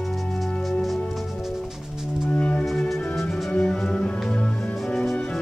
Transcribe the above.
(no speech)